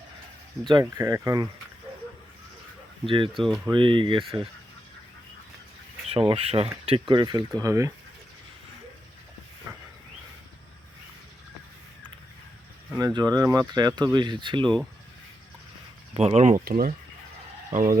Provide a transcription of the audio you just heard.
যাক, এখন যেহেতু হয়েই গেছে সমস্যা, ঠিক করে ফেলতে হবে। মানে জ্বরের মাত্রা এত বেশি ছিল বলার মতো না। আমাদের।